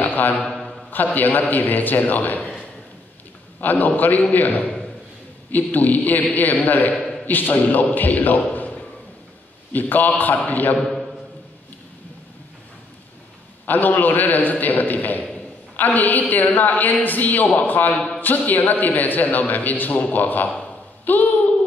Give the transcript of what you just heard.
Khan khatiang a ti ve chen awm em? An awm ka ring miah lo. I tui em em na leh i sawi loh theih loh, i ka khat liam. An awm lo reng reng chutiang a ti ve. Ani i telna NGO ah khan chutiang a ti ve chen awm em inchhungkua kha? Tu.